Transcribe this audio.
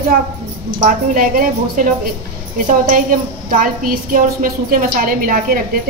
जो आप बाद में मिलाया करें, बहुत से लोग ऐसा होता है कि हम दाल पीस के और उसमें सूखे मसाले मिला के रख देते।